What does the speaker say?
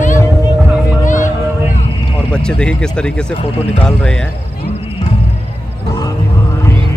और बच्चे देखिए किस तरीके से फ़ोटो निकाल रहे हैं।